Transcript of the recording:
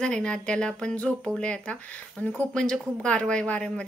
झाले ना, त्याला पण झोपवलंय आता. आणि खूप म्हणजे खूप गारवा आहे वाऱ्यामध्ये.